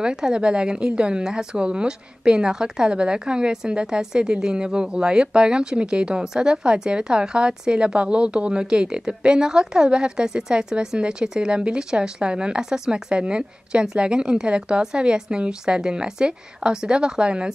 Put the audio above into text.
Tələbələrin il dönümünə həsr olunmuş Beynəlxalq Tələbələr Konqresində təsis edildiyini vurğulayıb, bayram kimi qeyd olunsa da faciəvi tarixi hadisə ilə bağlı olduğunu qeyd edib. Beynəlxalq Tələbə Həftəsi çərçivəsində keçirilən bilik yarışlarının əsas məqsədinin gənclərin intellektual səviyyəsinin yüksəldilməsi, asudə vaxtlarının